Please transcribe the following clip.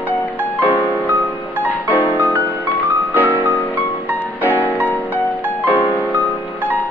(no speech)